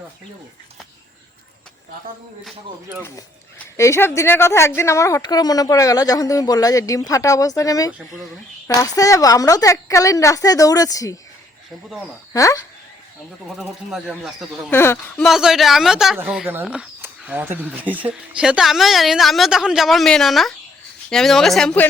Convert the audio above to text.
রাস্তায় যাবো। টাটা, তুমি রেডি থাকো বিজয়বাবু। এইসব দিনের কথা একদিন আমার হট করে মনে পড়ে গেল, যখন তুমি বললা যে ডিম ফাটা অবস্থায় আমি শ্যাম্পু দাও তুমি। রাস্তায় যাবো। আমরাও তো এককালীন রাস্তায় দৌড়েছি। শ্যাম্পু দাও না। হ্যাঁ। আমি তো তোমাদের মতন না যে আমি রাস্তায় দৌড়াবো। বাস ওইটা আমিও তো দেখাবো কেন আমি? আমার মাথায় ডিম পেয়েছে। সে তো আমিও জানি, কিন্তু আমিও তখন যাবার মেয়ে না, না যে আমি তোমাকে শ্যাম্পু।